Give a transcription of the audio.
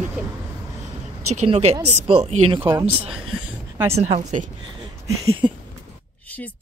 Chicken nuggets, but unicorns. Nice and healthy. She's